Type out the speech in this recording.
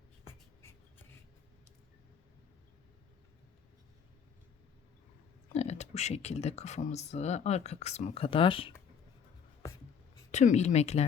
Evet, bu şekilde kafamızı arka kısmı kadar tüm ilmekler.